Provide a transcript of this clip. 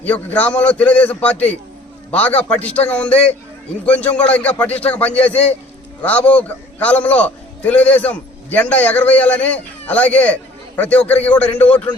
ఈ యొక్క గ్రామంలో తెలుగుదేశం పార్టీ బాగా పటిష్టంగా ఉంది. ఇంకొంచెం కూడా ఇంకా పటిష్టంగా పనిచేసి రాబో కాలంలో తెలుగుదేశం జెండా ఎగరవేయాలని, అలాగే ప్రతి ఒక్కరికి కూడా 2 ఓట్లు.